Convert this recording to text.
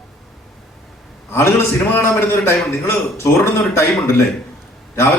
ആളുകൾ സിനിമ കാണാൻ വരുന്ന ഒരു ടൈമുണ്ട്, നിങ്ങൾ ചോറിടുന്ന ഒരു ടൈമുണ്ടല്ലേ? രാവിലെ.